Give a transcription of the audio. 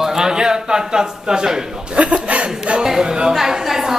啊，要大校园哦。